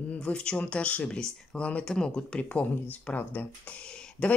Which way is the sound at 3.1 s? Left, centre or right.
Left.